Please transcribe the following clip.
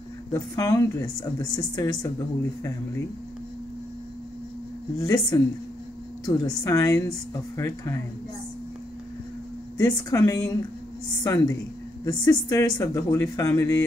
the foundress of the Sisters of the Holy Family, listened to the signs of her times. This coming Sunday, the Sisters of the Holy Family